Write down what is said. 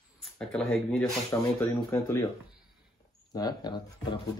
Aquela regrinha de afastamento ali no canto ali, ó. Né? Ela para poder